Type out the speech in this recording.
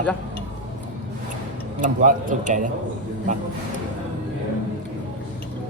จ้ะ น้ำผัวถูกใจเลยมา